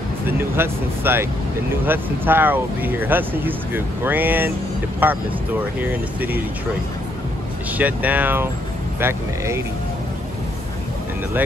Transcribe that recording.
It's the new Hudson site. The new Hudson Tower will be here. Hudson used to be a grand department store here in the city of Detroit. It shut down back in the 80s. And the